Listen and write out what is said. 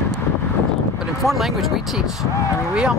But in foreign language, we teach, I mean, we